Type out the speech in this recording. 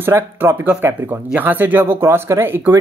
दूसरा tropic of Capricorn, यहां से जो है वो क्रॉस कर रहे हैं।